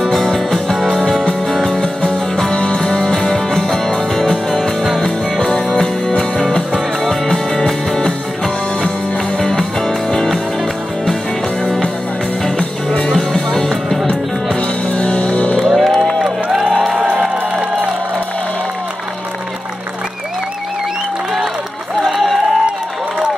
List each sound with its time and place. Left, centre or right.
0.2 s music: centre
1.8 s music: centre
5.8 s music: left
7.1 s music: centre
9.4 s music: centre
13.1 s music: centre
14.9 s music: left
15.6 s music: centre
16.4 s music: centre